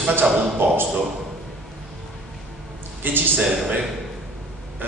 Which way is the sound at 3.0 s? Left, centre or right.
Right.